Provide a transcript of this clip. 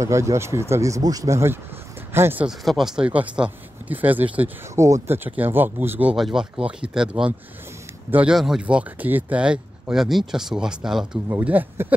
Tagadja a spiritualizmust, mert hogy hányszor tapasztaljuk azt a kifejezést, hogy ó, te csak ilyen vakbuzgó vagy vakhited van, de hogy olyan, hogy vak kételj, olyan nincs a szóhasználatunkban, ugye?